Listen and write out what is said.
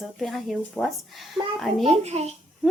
ते आहे उपवास आणि.